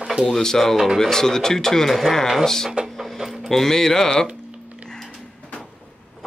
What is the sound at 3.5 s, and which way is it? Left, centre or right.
Speech, centre.